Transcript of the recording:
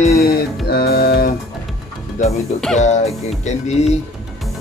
Sudah menghidupkan candy.